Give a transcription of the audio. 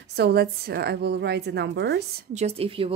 So I will write the numbers, just if you will.